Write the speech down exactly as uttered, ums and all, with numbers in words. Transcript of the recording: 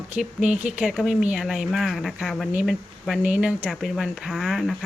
คลิปนี้คิดแคทก็ไม่มีอะไรมากนะคะ วันนี้มันวันนี้เนื่องจากเป็นวันพระนะคะ